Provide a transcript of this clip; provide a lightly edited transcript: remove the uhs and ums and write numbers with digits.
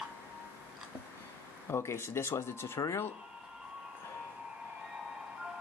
Okay, so this was the tutorial.